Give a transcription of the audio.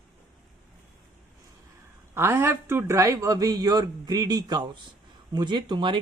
I have to drive away your greedy cows. मुझे तुम्हारे